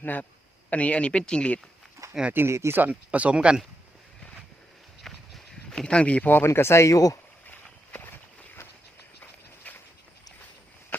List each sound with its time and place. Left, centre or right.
0.0 s speech: left
2.3 s speech: right
2.7 s speech: right
5.0 s clip-clop: centre
5.7 s speech: centre
6.3 s speech: left
9.7 s a sound: left